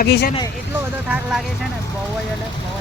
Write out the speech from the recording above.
લાગી છે ને, એટલો બધો થાક લાગે છે ને, બહુ જ એટલે બહુ.